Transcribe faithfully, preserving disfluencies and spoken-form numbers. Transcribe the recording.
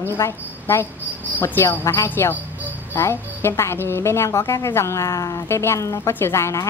Như vậy. Đây, một chiều và hai chiều. Đấy, hiện tại thì bên em có các cái dòng cây ben có chiều dài là.